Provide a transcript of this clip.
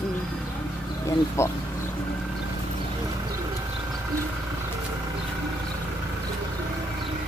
Yan po.